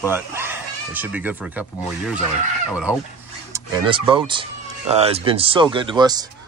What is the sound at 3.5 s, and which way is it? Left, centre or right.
Speech, centre.